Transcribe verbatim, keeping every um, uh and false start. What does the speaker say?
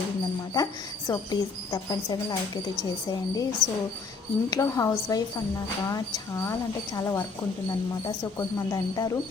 అనమాట. So please తప్పనిసరిగా like అయితే చేసేయండి. సో ఇంట్లో హౌస్ వైఫ్ అన్నాక చాలా అంటే చాలా వర్క్ ఉంటుందన్నమాట. సో కొంతమంది అంటారు.